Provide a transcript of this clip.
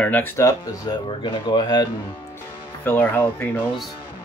Our next step is that we're going to go ahead and fill our jalapenos.